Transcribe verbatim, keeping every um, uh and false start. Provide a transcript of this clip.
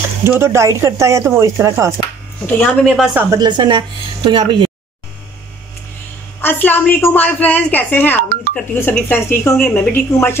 जो तो डाइट करता है तो वो इस तरह खा सकता है। तो यहाँ पे मेरे पास साबुत लहसुन है, तो यहाँ पे ये। अस्सलाम वालेकुम my friends, कैसे हैं आप? उम्मीद करती हूँ सभी फ्रेंड्स ठीक होंगे। मैं भी ठीक हूँ। माशाअल्लाह।